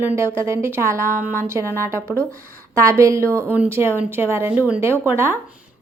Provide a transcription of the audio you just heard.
ఉండేవి కదండి చాలా మన చిన్ననాటప్పుడు తాబేళ్ళు ఉంచేవారండి, ఉండేవి కూడా.